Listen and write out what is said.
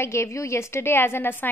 I gave you yesterday as an assignment.